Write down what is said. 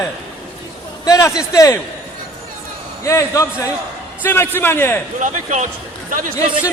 Teraz jest tył! Jest, dobrze, już. Trzymaj, trzymanie! Jula, wychodź! Zabierz Jest.